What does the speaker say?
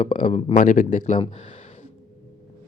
Money bag দেখলাম।